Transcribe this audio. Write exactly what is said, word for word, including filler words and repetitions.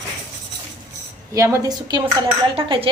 यामध्ये सुके मसाले आपल्याला टाकायचे.